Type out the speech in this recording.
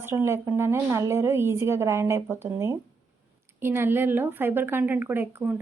అవసరం లేకుండానే నల్లేరు ఈజీగా గ్రైండ్ అయిపోతుంది. ఈ నల్లేరులో ఫైబర్ కంటెంట్ కూడా ఎక్కువ ఉంటుంది.